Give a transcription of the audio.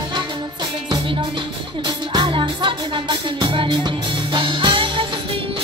Wackeln und zappeln so wie noch nie. Wir müssen alle am Zappeln, am Wackeln über den Beat. Sollten alle gleich liegen.